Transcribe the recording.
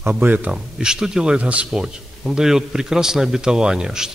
об этом. И что делает Господь? Он дает прекрасное обетование, что